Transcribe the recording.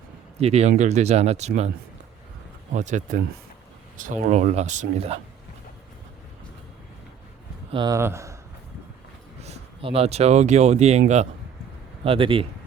일이 연결되지 않았지만 어쨌든 서울로 올라왔습니다. 아마 저기 어디엔가 아들이.